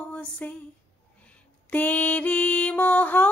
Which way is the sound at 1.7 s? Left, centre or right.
Left.